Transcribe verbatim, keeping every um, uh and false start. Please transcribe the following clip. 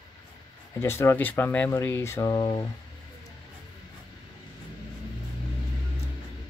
I just draw this from memory, so.